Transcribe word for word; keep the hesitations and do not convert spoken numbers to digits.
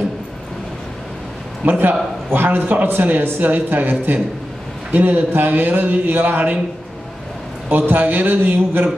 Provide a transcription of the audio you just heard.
Marka waxaan idinka codsanayaa sidaad ii taageerteen inayna taageeradii igala hadhin oo taageeradii igu garab.